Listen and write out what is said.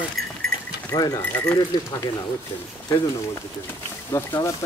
হয় না, অ্যাকুরেটলি থাকে না, বুঝছেন? সেই জন্য বলতেছি আমি 10,000।